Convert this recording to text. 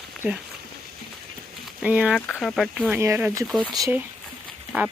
અહીંયા આખા પટમાં અહીંયા રજકો છે. આ.